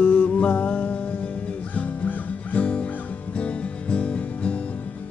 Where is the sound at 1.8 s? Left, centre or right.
Left.